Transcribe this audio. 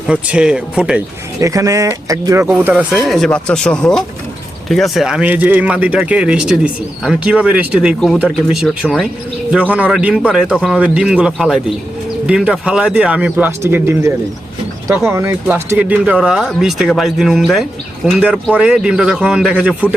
হচ্ছে ফুটেই। এখানে এক জোড়া কবুতর আছে, এই যে বাচ্চা সহ, ঠিক আছে। আমি এই যে এই মাদিটাকে রেস্টে দিছি। আমি কিভাবে রেস্টে দিই কবুতরকে? বেশিরভাগ সময় যখন ওরা ডিম পারে তখন ওদের ডিমগুলো ফালাই দিই। ডিমটা ফালাই দিয়ে আমি প্লাস্টিকের ডিম দিয়ে দিই। তখন ওই প্লাস্টিকের ডিমটা ওরা 20 থেকে 22 দিন উম দেয়। উম দেওয়ার পরে ডিমটা যখন দেখা যায় ফুটে।